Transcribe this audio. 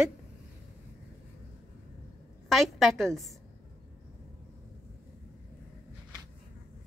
With 5 petals.